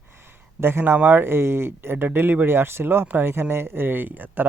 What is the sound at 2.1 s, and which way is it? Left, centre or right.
Speech, right.